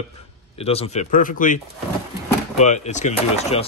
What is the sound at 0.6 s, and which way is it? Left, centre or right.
Speech, centre.